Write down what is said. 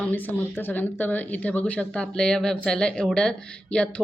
स्वामी समर्थ सगळ्यांना. तर इथे बघू शकता, आपल्या या व्यवसायाला एवढ्या या.